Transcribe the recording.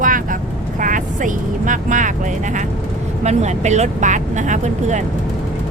ว้างกับ Class C มาก ๆ เลยนะคะ มันเหมือนเป็นรถบัสนะคะเพื่อนๆ